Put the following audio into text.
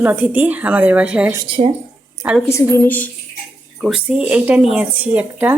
অতিথি আমাদের বাসায় আসছে। আরও কিছু জিনিস করছি, এইটা নিয়েছি একটা।